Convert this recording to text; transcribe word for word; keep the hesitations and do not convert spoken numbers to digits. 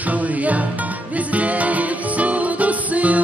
Я везде и всюду.